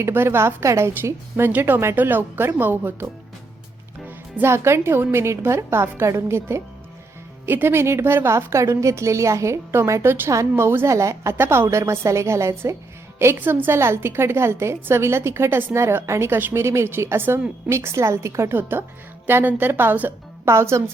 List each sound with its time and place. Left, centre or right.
0.0 s a woman's voice: right
1.5 s speech: right
4.4 s a woman's voice: right
13.4 s a woman's voice: right
18.5 s a woman's voice: right
20.5 s a woman's voice: right